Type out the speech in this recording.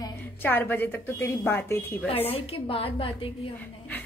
4 बजे तक तो तेरी बातें थी बस। पढ़ाई के बाद बातें की हमने।